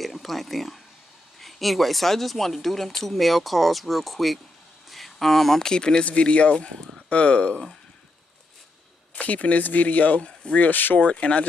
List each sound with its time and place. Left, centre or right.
0.0 s speech: centre; by 7.6 s left
9.1 s speech: left